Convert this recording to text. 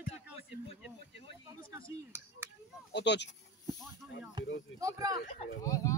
Otoč.